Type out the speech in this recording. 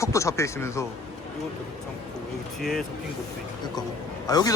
턱도 잡혀 있으면서. 이것도 괜찮고 여기 뒤에 접힌 것도 있고. 그러니까. 아, 여기도.